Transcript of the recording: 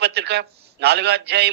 పత్రిక 4వ అధ్యాయం.